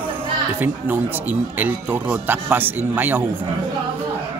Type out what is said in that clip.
Befinden uns im El Toro Tapas in Mayrhofen.